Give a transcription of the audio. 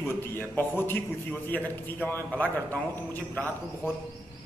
होती है, बहुत ही खुशी होती है। अगर किसी का मैं भला करता हूँ तो मुझे रात को बहुत।